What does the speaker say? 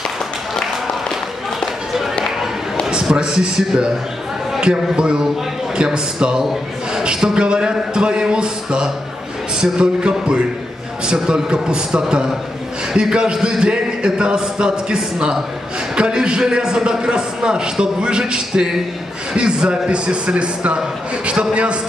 Спроси себя, кем был, кем стал, что говорят твои уста, все только пыль, все только пустота. И каждый день это остатки сна. Кали железо до красна, чтоб выжечь тень и записи с листа, чтоб не осталось.